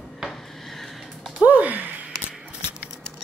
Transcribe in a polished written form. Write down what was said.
Whew.